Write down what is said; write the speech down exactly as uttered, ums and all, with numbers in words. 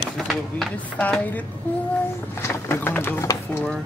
This is what we decided on. We're gonna go for.